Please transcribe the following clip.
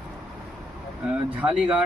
Jhalighat.